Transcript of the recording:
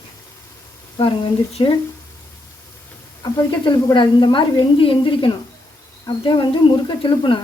பாருங்கள், வெந்துருச்சு. அப்போதைக்கே திருப்பக்கூடாது, இந்த மாதிரி வெந்து எந்திரிக்கணும். அப்படியே வந்து முறுக்கை திருப்பணும்.